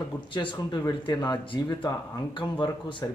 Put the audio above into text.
గుర్తు చేసుకుంటూ వెళ్తే నా జీవిత అంకం వరకు.